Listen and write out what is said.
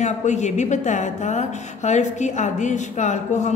आपको ये भी बताया था हर्फ की आधी अशकाल को हम।